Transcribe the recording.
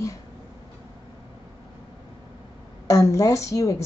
Unless you